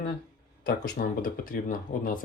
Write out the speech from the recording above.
Також нам буде потрібна одна.